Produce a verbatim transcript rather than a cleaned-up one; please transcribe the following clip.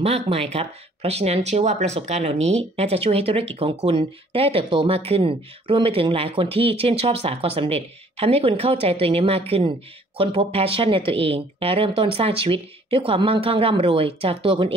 มากมายครับ เพราะฉะนั้นเชื่อว่าประสบการณ์เหล่านี้น่าจะช่วยให้ธุรกิจของคุณได้เติบโตมากขึ้น รวมไปถึงหลายคนที่ชื่นชอบศาสตร์ความสำเร็จทำให้คุณเข้าใจตัวเองได้มากขึ้น ค้นพบ passion ในตัวเอง และเริ่มต้นสร้างชีวิตด้วยความมั่งคั่งร่ำรวยจากตัวคุณเอง